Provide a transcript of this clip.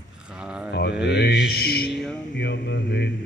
Chadesh Yameinu.